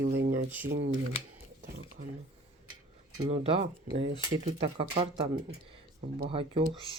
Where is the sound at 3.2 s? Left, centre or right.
Centre.